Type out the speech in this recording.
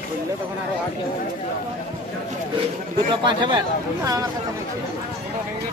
দুটো 5 হবে।